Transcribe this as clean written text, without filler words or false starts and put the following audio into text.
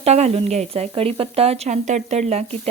घालून घ्यायचा आहे. कढीपत्ता छान तडतडला की.